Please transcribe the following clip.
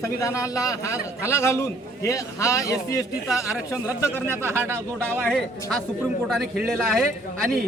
संविधानाला हा घाला घालून हा SC STचा आरक्षण रद्द करण्याचा हा जो डाव आहे, हा सुप्रीम कोर्टाने खेळलेला आहे आणि.